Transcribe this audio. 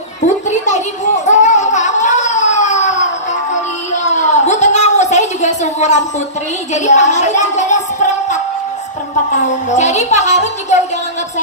Putri tadi, Bu. Oh, kakak Lia. Bu tenang, Bu, saya juga seumuran Putri. Jadi Pak Harun juga beda seperempat tahun dong. Jadi Pak Harun juga udah nganggap saya.